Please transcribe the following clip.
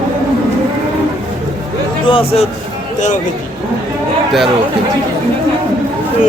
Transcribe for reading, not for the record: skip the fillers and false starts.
দুধ আছে 13 KG. 13 KG.